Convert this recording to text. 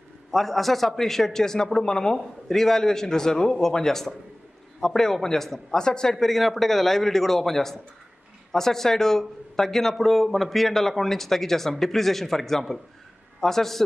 Assets appreciate చేసినప్పుడు మనము revaluation reserve open చేస్తాం, అప్పుడే ఓపెన్ చేస్తాం. అసెట్ సైడ్ పెరిగినప్పుడే కదా లయబిలిటీ కూడా ఓపెన్ చేస్తాం. అసెట్ సైడ్ తగ్గినప్పుడు మనం P&L account నుంచి తగ్గించేస్తాం. Depreciation for example, assets.